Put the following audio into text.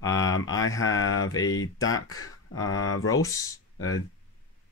I have a dark roast.